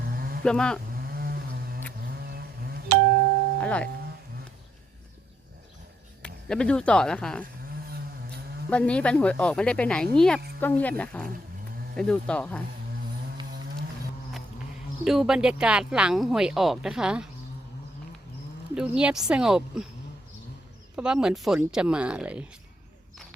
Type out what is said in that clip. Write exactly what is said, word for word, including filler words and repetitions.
เปรี้ยวมาก อร่อย แล้วไปดูต่อนะคะ วันนี้วันหวยออกไม่ได้ไปไหนเงียบก็เงียบนะคะ ไปดูต่อค่ะ ดูบรรยากาศหลังหวยออกนะคะ ดูเงียบสงบ เพราะว่าเหมือนฝนจะมาเลย